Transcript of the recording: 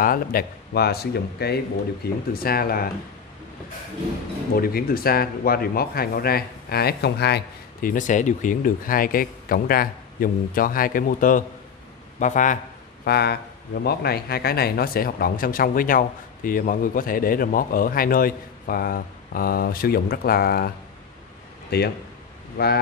Lắp đặt và sử dụng cái bộ điều khiển từ xa là bộ điều khiển từ xa qua remote hai ngõ ra AS02 thì nó sẽ điều khiển được hai cái cổng ra dùng cho hai cái motor ba pha, và remote này, hai cái này nó sẽ hoạt động song song với nhau, thì mọi người có thể để remote ở hai nơi và sử dụng rất là tiện. Và.